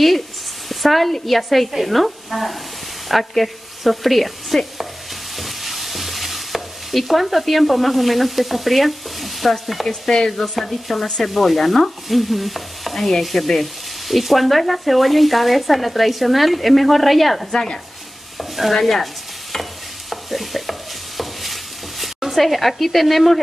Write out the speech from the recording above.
Y sal y aceite, ¿no? A que sofría. Sí. ¿Y cuánto tiempo más o menos que sofría? Esto hasta que esté rosadito la cebolla, ¿no? Ahí hay que ver. Y cuando es la cebolla en cabeza, la tradicional, es mejor rallada. Rallada. Rallada. Perfecto. Entonces aquí tenemos